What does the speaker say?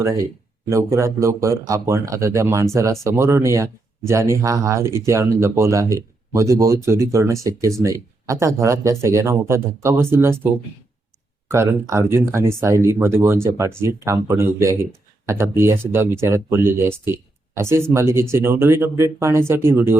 आहे. लवकरात लवकर आपण आता त्या माणसाला समोर आणूया ज्याने हा हार इथे आणून लपवला आहे. मधुभाऊ चोरी करणं शक्यच नाही. आता घरातल्या सगळ्यांना मोठा धक्का बसलेला असतो, कारण अर्जुन आणि सायली मधुभाऊंच्या पाठीशी ठामपणे उभे आहेत. आता प्रिया सुद्धा विचारात पडलेली असते. असेच मालिकेचे नवनवीन अपडेट पाहण्यासाठी व्हिडिओ.